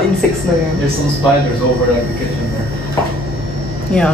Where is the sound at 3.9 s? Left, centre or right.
Centre.